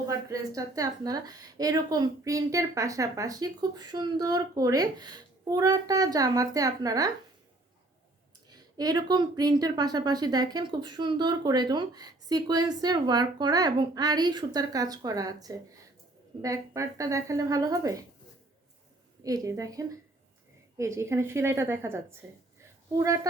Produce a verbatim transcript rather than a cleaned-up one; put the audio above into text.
Over ড্রেসটাতে আপনারা এরকম প্রিন্টের পাশাপাশি খুব সুন্দর করে পুরাটা জামাতে আপনারা এরকম প্রিন্টের পাশাপাশি দেখেন খুব সুন্দর করে এরকম সিকোয়েন্সের ওয়ার্ক করা এবং আড়ি সুতার কাজ করা আছে। ব্যাক পার্টটা দেখালে ভালো হবে। এই যে দেখেন, এই যে এখানে সেলাইটা দেখা যাচ্ছে পুরাটা।